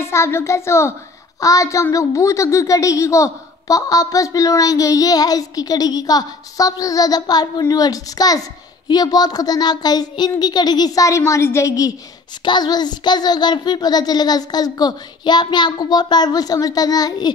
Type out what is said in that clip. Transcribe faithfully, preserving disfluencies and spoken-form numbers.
आप लोग कैसे हो? आज हम लोग भूत की कैटेगरी को आपस में लड़ाएंगे। ये है इसकी कैटेगरी का सबसे ज़्यादा पावरफुल यूनिवर्स स्कस। ये बहुत खतरनाक है, इनकी कैटेगरी सारी मारी जाएगी। स्कस स्कस अगर फिर पता चलेगा स्कस को। ये अपने आप को बहुत पावरफुल समझता था।